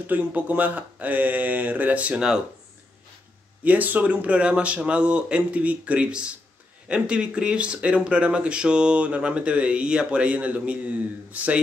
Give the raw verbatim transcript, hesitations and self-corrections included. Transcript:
Estoy un poco más eh, relacionado. Y es sobre un programa llamado M T V Cribs. M T V Cribs era un programa que yo normalmente veía por ahí en el dos mil seis.